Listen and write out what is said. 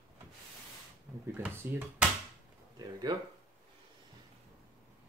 Hope you can see it. There we go.